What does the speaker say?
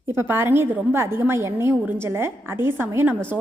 இப்போ பாருங்கள், இது ரொம்ப அதிகமாக எண்ணெயும் உறிஞ்சலை. அதே சமயம் நம்ம